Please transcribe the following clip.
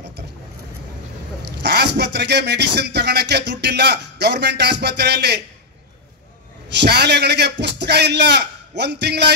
ಆಸ್ಪತ್ರೆಗೆ ಮೆಡಿಸಿನ್ ತಗೊಳಕ್ಕೆ ದುಡ್ಡಿಲ್ಲ ಗೌರ್ಮೆಂಟ್ ಆಸ್ಪತ್ರೆಯಲ್ಲಿ. ಶಾಲೆಗಳಿಗೆ ಪುಸ್ತಕ ಇಲ್ಲ, ಒಂದ್ ತಿಂಗಳ.